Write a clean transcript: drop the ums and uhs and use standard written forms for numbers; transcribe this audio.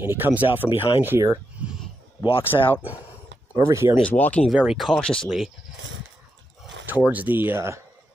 And he comes out from behind here, walks out over here, and he's walking very cautiously towards the